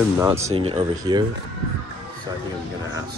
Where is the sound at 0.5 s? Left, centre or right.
Centre.